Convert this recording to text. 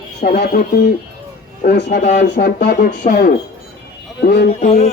সভাপতি ও সাধারণ সম্পাদক সহ বিএনপি।